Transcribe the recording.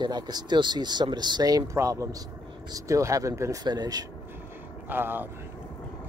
And I can still see some of the same problems still haven't been finished.